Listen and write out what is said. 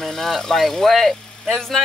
Up. Like, what? It's not.